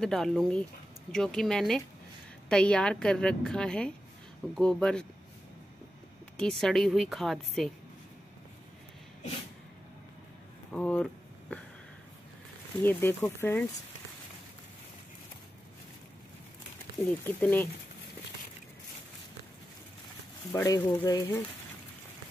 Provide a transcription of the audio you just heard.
डालूंगी, जो कि मैंने तैयार कर रखा है गोबर की सड़ी हुई खाद से। और ये देखो फ्रेंड्स, ये कितने बड़े हो गए हैं।